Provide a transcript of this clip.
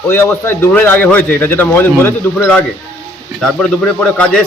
ওই অবস্থায় দুপুরের আগে হয়েছে এটা, যেটা মহাজন বলেছে দুপুরের আগে। তারপরে দুপুরের পরে কাজে।